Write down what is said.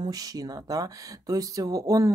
Мужчина, да, то есть он.